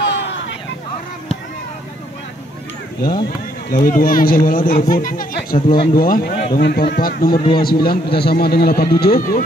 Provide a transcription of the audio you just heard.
Ya, Lawi 2 menguasai bola, direbut 1 lawan 2 dengan 44 nomor 29 kerjasama dengan 87.